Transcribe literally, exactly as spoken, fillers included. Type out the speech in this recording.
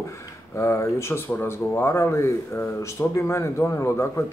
E, jučer smo razgovarali, e, što bi meni donijelo, dakle,